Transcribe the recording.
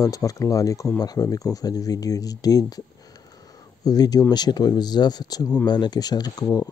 تبارك الله عليكم، مرحبا بكم في هذا الفيديو الجديد. فيديو ماشي طويل بزاف، تشوفوا معنا كيفاش نركبوا.